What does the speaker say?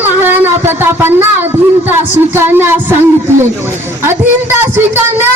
महाराणा प्रतापांना अधीनता स्वीकारण्यास सांगितले. अधीनता स्वीकारण्यास.